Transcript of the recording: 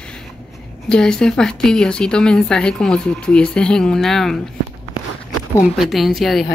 Ya ese fastidiosito mensaje como si estuvieses en una competencia de